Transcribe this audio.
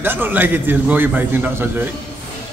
That look like it is go you biting that Jay.